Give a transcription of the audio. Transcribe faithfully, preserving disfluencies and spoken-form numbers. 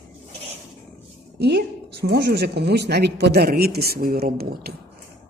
І зможу вже комусь навіть подарити свою роботу.